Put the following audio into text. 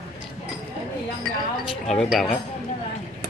อร่อยแบบครับ